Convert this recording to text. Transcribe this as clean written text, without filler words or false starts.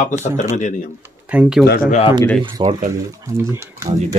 आपको 70 में दे देंगे हम। 10 Thank you uncle. हाँ रुपये आपके लिए जी शॉर्ट कर देंगे। हाँ जी। हाँ जी।